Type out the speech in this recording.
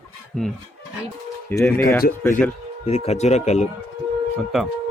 ఇదేంది స్పెషల్? ఇది ఖర్జూరా కళ్ళు. మొత్తం.